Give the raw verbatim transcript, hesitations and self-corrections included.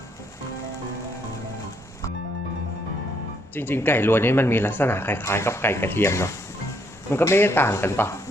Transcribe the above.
จริงๆ ไก่รวนนี่มันมีลักษณะคล้ายๆกับไก่กระเทียมเนาะ มันก็ไม่ได้ต่างกันปะ